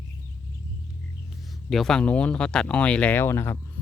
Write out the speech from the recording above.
เดี๋ยวฝั่งนู้นเขาตัดอ้อยแล้วนะครับ